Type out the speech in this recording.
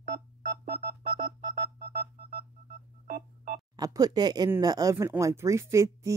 I put that in the oven on 350